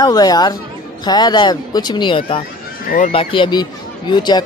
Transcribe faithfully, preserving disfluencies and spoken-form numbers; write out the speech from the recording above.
हुआ यार, खैर है, कुछ भी नहीं होता। और बाकी अभी व्यू चेक।